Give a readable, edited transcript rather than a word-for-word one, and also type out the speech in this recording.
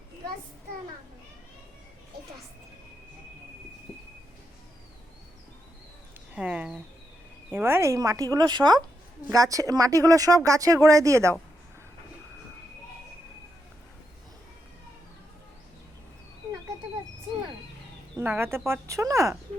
গাছটা না, এই গাছটা। হ্যাঁ, এবার এই মাটিগুলো সব গাছের গোড়ায় দিয়ে দাও। লাগাতে পারছি না। লাগাতে পারছো না?